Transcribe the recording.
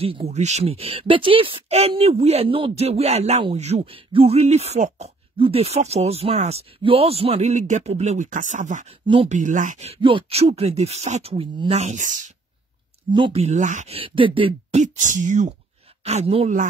Go reach me. But if anywhere no dey where I lie on you, you really fuck. You dey fuck for husband house. Your husband really get problem with cassava. No be lie. Your children, they fight with knives. No be lie. They beat you. I no lie.